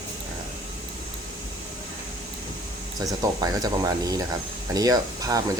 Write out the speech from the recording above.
ใส่ stroke ไปก็จะประมาณนี้นะครับ อันนี้ภาพมัน